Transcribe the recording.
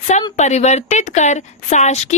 संपरिवर्तित कर शासकीय।